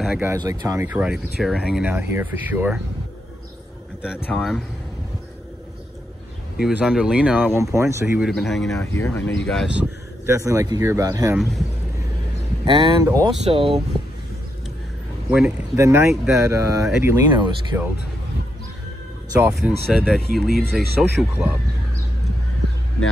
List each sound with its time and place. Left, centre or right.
0.0 s speech: centre
4.0 s speech: centre
6.5 s speech: centre
8.4 s speech: centre
9.5 s speech: centre
11.3 s speech: centre
12.6 s speech: centre
15.3 s speech: centre
19.4 s speech: centre